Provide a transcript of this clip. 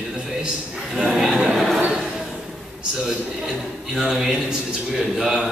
In the face. You know what I mean? So, you know what I mean? It's weird.